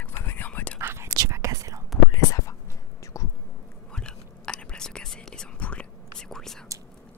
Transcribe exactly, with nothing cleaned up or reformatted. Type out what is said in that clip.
Vous venez en mode arrête, tu vas casser l'ampoule et ça va. Du coup, voilà, à la place de casser les ampoules, c'est cool ça.